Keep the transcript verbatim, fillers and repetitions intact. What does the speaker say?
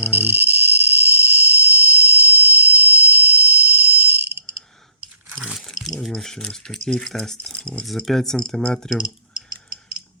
От, можна ще ось такий тест. От за п'ять сантиметрів.